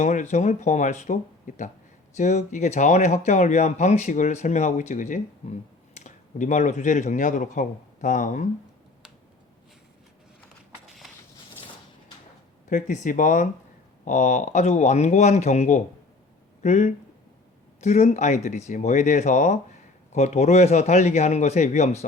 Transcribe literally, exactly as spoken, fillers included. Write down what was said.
정을 포함할 수도 있다. 즉 이게 자원의 확장을 위한 방식을 설명하고 있지, 그지? 음. 우리말로 주제를 정리하도록 하고 다음 Practice 이 번. 어, 아주 완고한 경고를 들은 아이들이지. 뭐에 대해서? 그 도로에서 달리기 하는 것의 위험성.